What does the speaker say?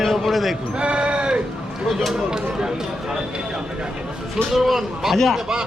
ওপরে দেখুন। আচ্ছা।